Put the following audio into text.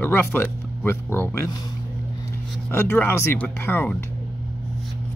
A Rufflet with Whirlwind. A Drowsy with Pound.